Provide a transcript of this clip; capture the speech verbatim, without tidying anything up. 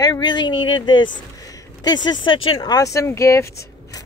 I really needed this. This is such an awesome gift.